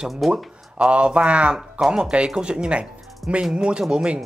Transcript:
4. Và có một cái câu chuyện như này, mình mua cho bố mình.